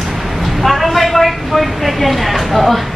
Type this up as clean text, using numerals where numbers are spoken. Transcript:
Parang may whiteboard ka dyan ah. Oo.